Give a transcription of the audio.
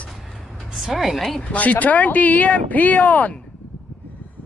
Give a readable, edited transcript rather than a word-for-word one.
Sorry, mate. Like, she turned the EMP on!